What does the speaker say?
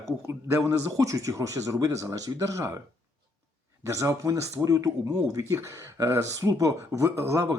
Де вони захочуть ці гроші заробити, залежить від держави. Держава повинна створювати умови, в яких служба в лавах.